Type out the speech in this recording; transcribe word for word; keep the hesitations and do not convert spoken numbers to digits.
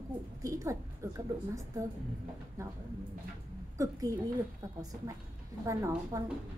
Cụ kỹ thuật ở cấp độ master, nó cực kỳ uy lực và có sức mạnh, và nó còn.